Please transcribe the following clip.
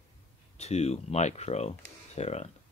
2 microfarad.